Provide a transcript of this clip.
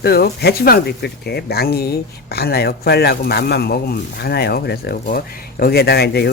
또 배추망도 있고 이렇게 망이 많아요. 구하려고 맘만 먹으면 많아요. 그래서 요거 여기에다가 이제.